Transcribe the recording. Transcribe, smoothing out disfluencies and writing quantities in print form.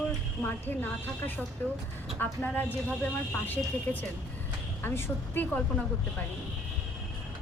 মাঠে না থাকা সত্ত্বেও আপনারা যেভাবে আমার পাশে থেকেছেন, আমি সত্যিই কল্পনা করতে পারিনি।